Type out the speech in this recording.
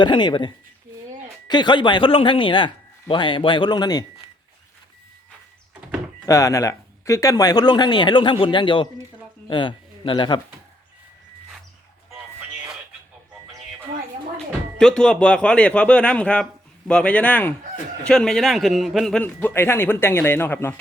ทางนี้บัดนี้ คือเขาจะบ่ให้คนลงทางนี้นะบ่ให้คนลงทางนี้ เออนั่นแหละคือกั้นบ่ให้คนลงทางนี้ให้ลงทางบุญอย่างเดียว เออนั่นแหละครับ จุดทั่วบอกขอเลขขอเบอร์น้ำครับ บอกแม่ยานางเชิญแม่ยานางขึ้นเพิ่นไอ้ทางนี้เพิ่นแต่งยังไงเนาะครับเนาะ